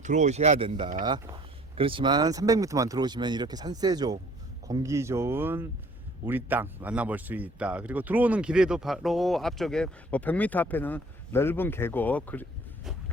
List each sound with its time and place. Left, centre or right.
0.0 s speech: right
1.0 s speech: centre